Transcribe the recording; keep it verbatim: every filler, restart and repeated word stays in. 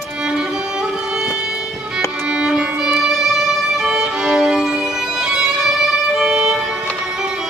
(no speech)